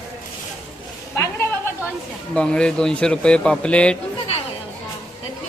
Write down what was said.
बांगडे बाबा 200. बांगडे 200 रुपये. पापलेट. तुमचं काय?